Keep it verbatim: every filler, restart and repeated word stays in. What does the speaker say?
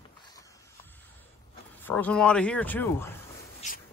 Frozen water here too.